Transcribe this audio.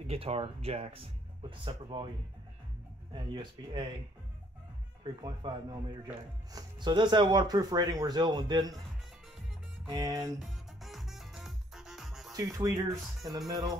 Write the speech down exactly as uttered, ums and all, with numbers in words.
Guitar jacks with a separate volume, and U S B A three point five millimeter jack. So it does have a waterproof rating, whereas the old one didn't. And two tweeters in the middle.